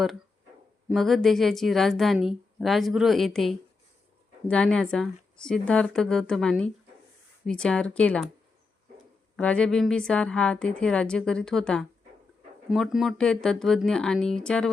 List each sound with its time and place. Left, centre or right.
0.9 s a woman's voice: centre
9.3 s a woman's voice: centre